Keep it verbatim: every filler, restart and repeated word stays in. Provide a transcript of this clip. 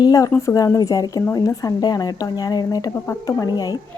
എല്ലാവർക്കും സുഖമാണെന്ന് വിചാരിക്കുന്നു. ഇന്ന് സൺഡേ ആണ് കേട്ടോ. ഞാൻ എഴുന്നേറ്റപ്പോൾ പത്ത് മണിയായി.